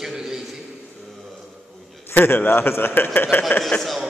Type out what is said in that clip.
Quel degré il fait? Là, ça. Il n'a pas dire ça.